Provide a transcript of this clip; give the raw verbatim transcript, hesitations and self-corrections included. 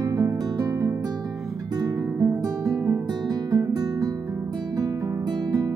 (no speech)